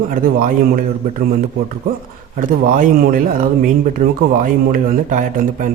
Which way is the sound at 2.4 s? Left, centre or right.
Right.